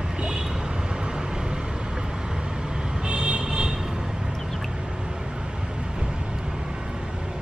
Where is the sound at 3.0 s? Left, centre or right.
Right.